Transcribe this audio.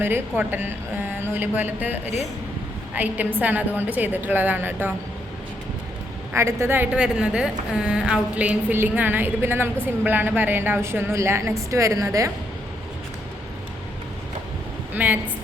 ഒരു കോട്ടൺ നൂല് പോലത്തെ ഒരു ഐറ്റംസാണ്, അതുകൊണ്ട് ചെയ്തിട്ടുള്ളതാണ് കേട്ടോ. അടുത്തതായിട്ട് വരുന്നത് ഔട്ട്ലൈൻ ഫില്ലിംഗ് ആണ്. ഇത് പിന്നെ നമുക്ക് സിമ്പിളാണ്, പറയേണ്ട ആവശ്യമൊന്നുമില്ല. നെക്സ്റ്റ് വരുന്നത് മാത്സ്.